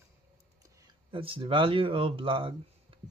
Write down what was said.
That's the value of log.